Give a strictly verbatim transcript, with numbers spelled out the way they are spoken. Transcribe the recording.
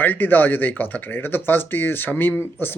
Royalty দেওয়া যেত এই কথাটা। এটা তো ফার্স্ট শামীম।